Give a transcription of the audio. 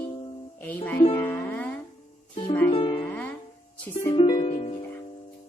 A 마이너, D 마이너, G7 코드입니다.